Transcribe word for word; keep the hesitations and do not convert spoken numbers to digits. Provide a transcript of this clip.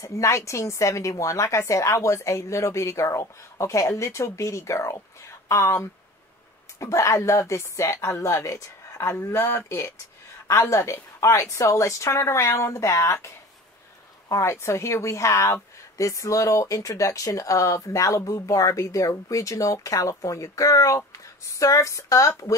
nineteen seventy-one. Like I said, I was a little bitty girl. Okay, a little bitty girl. Um, but I love this set. I love it. I love it. I love it. All right, so let's turn it around on the back. All right, so here we have this little introduction of Malibu Barbie, the original California girl. Surfs Up with